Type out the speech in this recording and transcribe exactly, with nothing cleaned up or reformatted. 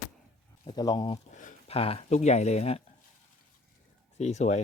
เราจะลองผ่าลูกใหญ่เลยนะฮะ สีสวย